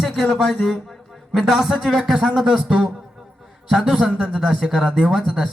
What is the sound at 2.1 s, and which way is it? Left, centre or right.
Speech, right.